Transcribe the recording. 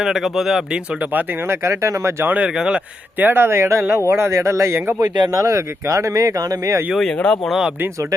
நடக்க போகுது அப்படின்னு சொல்லிட்டு பார்த்தீங்கன்னா கரெக்டாக நம்ம ஜானு இருக்காங்கள, தேடாத இடம் இல்லை, ஓடாத இடம் இல்லை, எங்கே போய் தேடினாலும் காணமே காணமே, ஐயோ எங்கடா போனோம் அப்படின்னு சொல்லிட்டு.